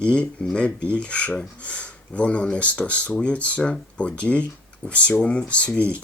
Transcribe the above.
І не більше. Воно не стосується подій у всьому світі.